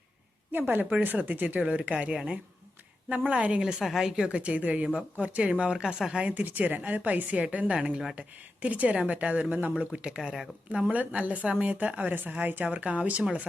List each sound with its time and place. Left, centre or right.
0.5 s a woman's voice: right
3.7 s a woman's voice: centre
5.7 s speech: centre
6.2 s a woman's voice: right
10.2 s speech: centre
10.7 s a woman's voice: centre